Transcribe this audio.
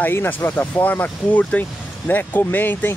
Aí nas plataformas, curtem, né? Comentem.